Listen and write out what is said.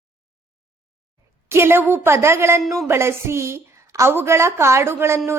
ಕೆಲವು ಪದಗಳನ್ನು ಬಳಸಿ ಅವುಗಳ ಕಾರ್ಡುಗಳನ್ನು.